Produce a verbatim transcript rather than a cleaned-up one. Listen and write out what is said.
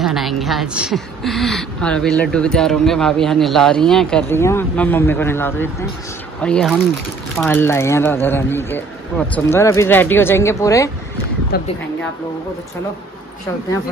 बनाएंगे आज। और अभी लड्डू भी तैयार होंगे, भाभी यहाँ नहला रही हैं, कर रही हैं, मैं मम्मी को नहला दूँ इतने। और ये हम बाल लाए हैं राधा रानी के, बहुत सुंदर। अभी रेडी हो जाएंगे पूरे, तब दिखाएंगे आप लोगों को। तो चलो चलते हैं।